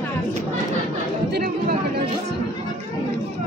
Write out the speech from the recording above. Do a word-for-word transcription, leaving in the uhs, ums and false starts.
Ito na gumagalaw.